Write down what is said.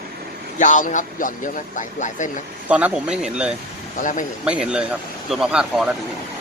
ยาวไหมครับ หย่อนเยอะไหมหลายเส้นไหม ตอนนั้นผมไม่เห็นเลย ตอนแรกไม่เห็น ไม่เห็นเลยครับจนมาพาดคอแล้วถึงเห็น